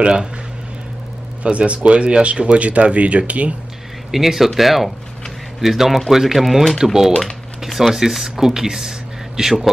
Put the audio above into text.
Pra fazer as coisas e acho que eu vou editar vídeo aqui. E nesse hotel, eles dão uma coisa que é muito boa, que são esses cookies de chocolate.